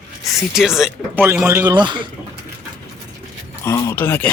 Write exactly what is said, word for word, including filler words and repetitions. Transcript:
সিটের যে পলিমলিগুলো ওটা নাকি।